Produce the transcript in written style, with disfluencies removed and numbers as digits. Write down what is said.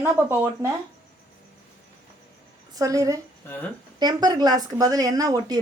என்ன பாப்பா ஓட்டின சொல்லிடு. டெம்பர் கிளாஸ்க்கு பதில் என்ன ஒட்டி?